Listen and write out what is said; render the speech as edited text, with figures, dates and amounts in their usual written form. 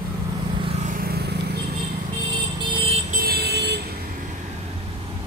(no speech)